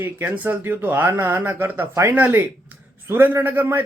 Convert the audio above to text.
Cancel થયું હતું. હા ના હા ના કરતા ફાઇનલી સુરેન્દ્રનગરમાં.